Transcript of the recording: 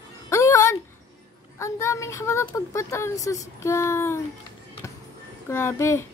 Ano yun? Ang daming harap pagbataan sa sigang. Grabe.